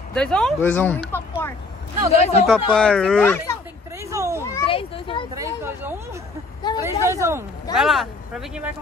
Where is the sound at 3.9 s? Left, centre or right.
Centre.